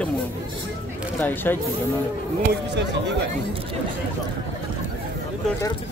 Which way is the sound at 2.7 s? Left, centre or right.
Right.